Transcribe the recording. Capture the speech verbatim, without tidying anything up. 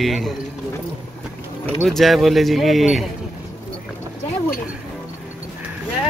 प्रभु जय भोले जी की। जय भोले।